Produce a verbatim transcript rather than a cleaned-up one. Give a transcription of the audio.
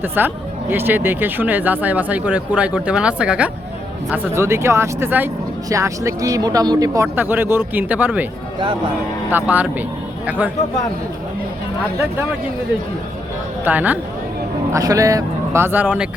চান, এসে দেখে শুনে যাচাই বাছাই করে ক্রয় করতে পারেন। আচ্ছা কাকা, আচ্ছা যদি কেউ আসতে চায়, সে আসলে কি মোটামুটি পর্তা করে গরু কিনতে পারবে? তা পারবে। এখন অর্ধেক দামে কিনতে দেখি। তাই না? আসলে বাজার অনেক।